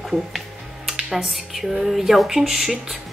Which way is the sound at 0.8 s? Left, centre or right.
Centre.